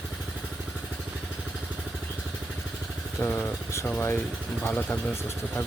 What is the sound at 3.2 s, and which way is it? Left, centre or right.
Vehicle, left.